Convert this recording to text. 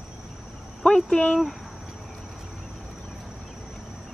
Pointing.